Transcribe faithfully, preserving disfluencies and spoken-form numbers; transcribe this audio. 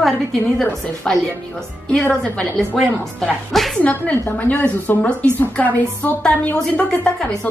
Barbie tiene hidrocefalia, amigos. Hidrocefalia, les voy a mostrar. No sé si notan el tamaño de sus hombros y su cabezota, amigos. Siento que esta cabezota